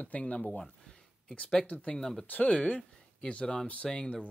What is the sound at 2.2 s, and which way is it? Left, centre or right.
Speech, left.